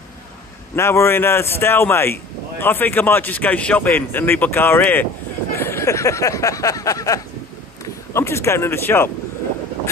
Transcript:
Now we're in a stalemate. I think I might just go shopping and leave my car here. I'm just going to the shop.